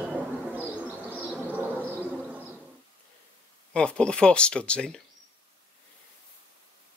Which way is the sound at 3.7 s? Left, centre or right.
Centre.